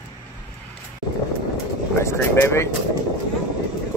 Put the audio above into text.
Ice cream, baby.